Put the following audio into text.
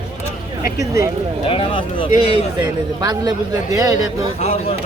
1 KG দে। এই যে দেখেন, এই যে বাজলে বুঝলে দে, এটা তো।